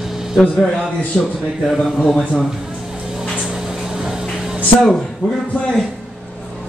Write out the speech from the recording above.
There was a very obvious joke to make there, but I'm gonna hold my tongue. So, we're gonna play.